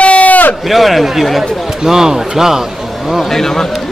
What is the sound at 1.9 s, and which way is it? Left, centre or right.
Speech, centre.